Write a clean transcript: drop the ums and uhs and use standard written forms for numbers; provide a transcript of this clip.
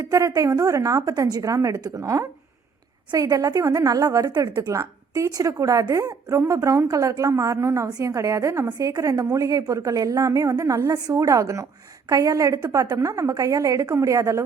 சித்தரத்தை வந்து ஒரு 45 கிராம் எடுத்துக்கணும். ஸோ இது எல்லாத்தையும் வந்து நல்லா வறுத்து எடுத்துக்கலாம். தீச்சிடக்கூடாது, ரொம்ப ப்ரௌன் கலருக்குலாம் மாறணும்னு அவசியம் கிடையாது. நம்ம சேர்க்குற இந்த மூலிகை பொருட்கள் எல்லாமே வந்து நல்லா சூடாகணும். கையால் எடுத்து பார்த்தோம்னா நம்ம கையால் எடுக்க முடியாத அளவுக்கு.